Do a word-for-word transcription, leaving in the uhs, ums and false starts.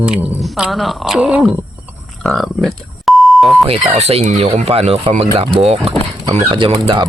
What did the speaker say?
Sana all. Amit. Pakita ko sa inyo kung paano ka magdabok. Amo ka dyan magdabok.